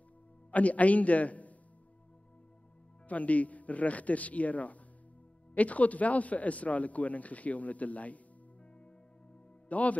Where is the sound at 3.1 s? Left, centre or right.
Left.